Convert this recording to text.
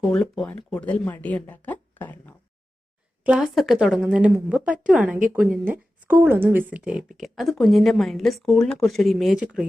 സ്കൂളിൽ പോകാൻ കൂടുതൽ മടിയുണ്ടാക്കാൻ കാരണമാവും. ക്ലാസ്സൊക്കെ തുടങ്ങുന്നതിന് മുമ്പ് പറ്റുവാണെങ്കിൽ കുഞ്ഞിനെ സ്കൂളൊന്ന് വിസിറ്റ് ചെയ്യിപ്പിക്കുക. അത് കുഞ്ഞിന്റെ മൈൻഡിൽ സ്കൂളിനെ കുറിച്ചൊരു ഇമേജ് ക്രിയേറ്റ്.